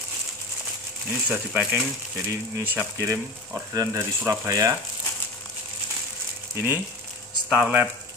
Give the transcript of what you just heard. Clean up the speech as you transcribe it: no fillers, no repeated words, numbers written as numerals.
Ini sudah di packing, jadi ini siap kirim orderan dari Surabaya. Ini Starlet.